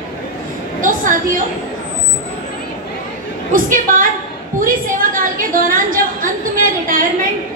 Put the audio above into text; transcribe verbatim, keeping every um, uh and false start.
तो साथियों, उसके बाद पूरी सेवा काल के दौरान जब अंत में रिटायरमेंट।